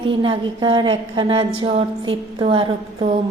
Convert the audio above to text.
দিন আগেকার একখানা জ্বর তৃপ্ত আরক্ত।